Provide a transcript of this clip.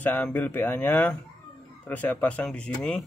Saya ambil PA-nya, terus saya pasang di sini.